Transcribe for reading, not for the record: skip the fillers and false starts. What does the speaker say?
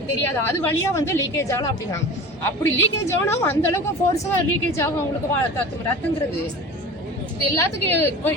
தெரியாது. அது வழியா வந்து லீக்கேஜ் ஆகலாம் அப்படிங்கிறாங்க. அப்படி லீக்கேஜ் ஆனா அந்த அளவுக்கு ஃபோர்ஸாக லீக்கேஜ் ஆகும் உங்களுக்கு ரத்தங்கிறது. இது எல்லாத்துக்கும்.